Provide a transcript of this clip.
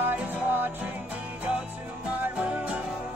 Is watching me go to my room.